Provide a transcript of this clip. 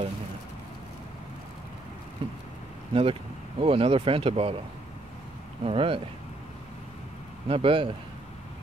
In here. Another Fanta bottle. All right. Not bad.